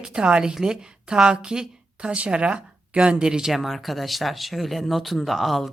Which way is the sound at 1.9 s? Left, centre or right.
Right.